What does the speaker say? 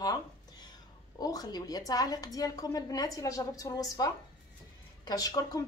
وخليوا لي التعاليق ديالكم البنات الا جربتوا الوصفة. كنشكركم.